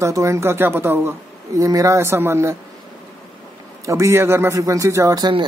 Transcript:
तो एंड का क्या पता होगा, ये मेरा ऐसा मानना है। अभी अगर मैं frequency charts and